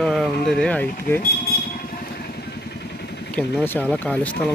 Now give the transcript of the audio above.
ఉంది ఇది హైట్కి. కింద చాలా ఖాళీ స్థలం.